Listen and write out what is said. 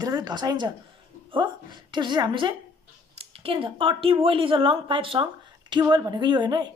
चाहिँ धसाइन्छ हो। त्यसपछि हामीले चाहिँ के भन्छ, a tube well is a long pipe sunk. Tubewell भनेको यो होइन।